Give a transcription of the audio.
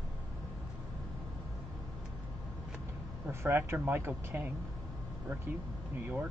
Refractor Michael King, rookie, New York.